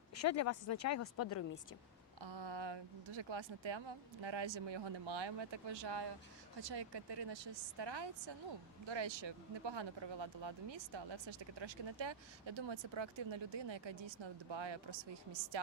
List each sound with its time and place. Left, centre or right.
0.2 s speech: left
2.2 s speech: right